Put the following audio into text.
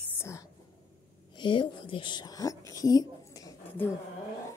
Eu vou deixar aqui, entendeu?